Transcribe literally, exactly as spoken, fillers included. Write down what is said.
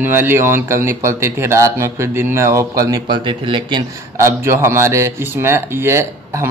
Manually on करनी पड़ती थी रात में, फिर दिन में ऑफ करनी पड़ती थी। लेकिन अब जो हमारे इसमें ये हम।